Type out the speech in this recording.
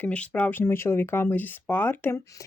між справжніми чоловіками зі Спарти.